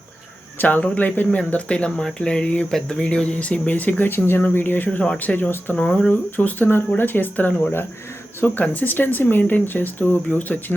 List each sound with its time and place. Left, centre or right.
0.8 s speech: left
1.5 s speech: centre; by 4.9 s left
4.9 s speech: centre
5.7 s speech: centre
6.3 s speech: left